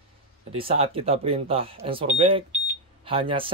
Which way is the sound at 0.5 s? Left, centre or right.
Centre.